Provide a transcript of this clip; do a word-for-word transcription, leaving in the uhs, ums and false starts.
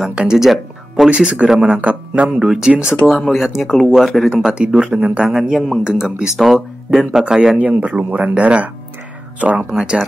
Menghilangkan jejak. Polisi segera menangkap Nam Do Jin setelah melihatnya keluar dari tempat tidur dengan tangan yang menggenggam pistol dan pakaian yang berlumuran darah. Seorang pengacara